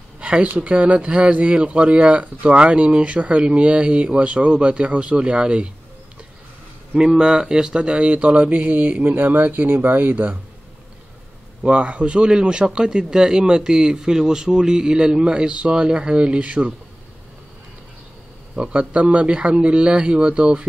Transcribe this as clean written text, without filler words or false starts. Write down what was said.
حيث كانت هذه القرية تعاني من شح المياه وصعوبة حصول عليه، مما يستدعي طلبه من أماكن بعيدة، وحصول المشقة الدائمة في الوصول إلى الماء الصالح للشرب. وقد تم بحمد الله وتوفيقه.